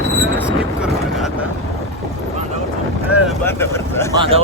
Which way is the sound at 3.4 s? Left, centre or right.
Centre.